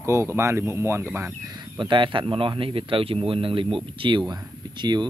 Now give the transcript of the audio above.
គោក៏បាន លាមកមាន់ក៏បាន ប៉ុន្តែសត្វម្នាស់នេះវាត្រូវជាមួយនឹងលាមកប្រចៀវ។ ប្រចៀវ។